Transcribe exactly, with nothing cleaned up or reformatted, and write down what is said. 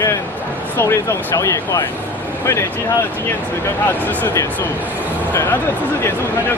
狩猎这种小野怪，会累积他的经验值跟他的知识点数。对，那这个知识点数，它就。